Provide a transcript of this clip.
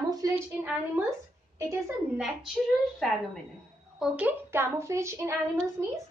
Camouflage in animals, it is a natural phenomenon. Okay, camouflage in animals means